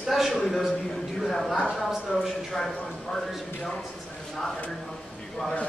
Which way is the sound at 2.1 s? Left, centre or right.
Left.